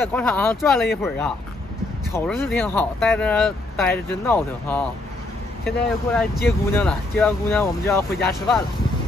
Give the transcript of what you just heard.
在广场上转了一会儿啊，瞅着是挺好，待着待着真闹腾哈。现在又过来接姑娘了，接完姑娘我们就要回家吃饭了。